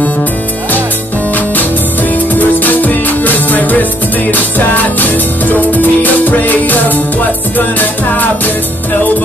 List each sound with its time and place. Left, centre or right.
1.3 s music: left